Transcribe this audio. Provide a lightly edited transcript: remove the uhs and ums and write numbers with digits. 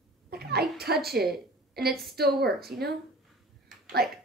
Like, I touch it and it still works, you know? Like,